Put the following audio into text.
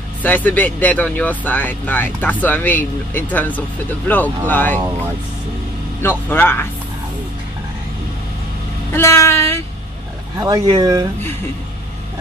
So it's a bit dead on your side, like, that's what I mean in terms of for the vlog, like. Oh, I see. Not for us. Okay. Hello. How are you?